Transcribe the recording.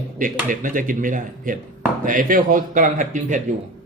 เด็กเด็กน่าจะกินไม่ได้เผ็ด แต่ไอเฟลเขากำลังหัดกินเผ็ดอยู่